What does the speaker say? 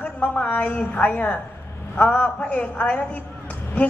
ขึ้นมาใหม่ ใครอ่ะ พระเอกอะไรนะที่